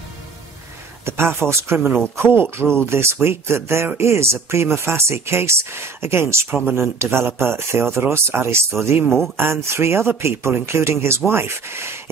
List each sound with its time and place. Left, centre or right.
1.0 s speech: right